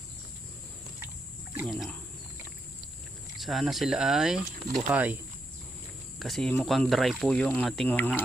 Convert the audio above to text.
Yan o. Sana sila ay buhay. Kasi mukhang dry po yung ating mga